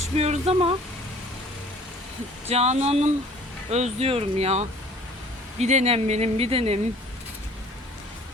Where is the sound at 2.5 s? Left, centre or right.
Right.